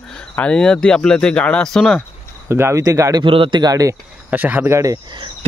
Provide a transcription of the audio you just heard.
आणि ना ती आपलं ते गाडा असतो ना गावी, ते गाडे फिरवतात, ते गाडे असे हातगाडे.